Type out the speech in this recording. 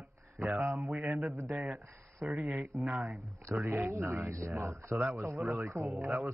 Yeah. We ended the day at 38.9. 38.9, yeah. So that was really cool. That was.